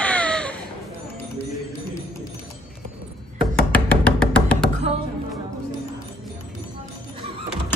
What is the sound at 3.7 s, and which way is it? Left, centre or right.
Music, centre.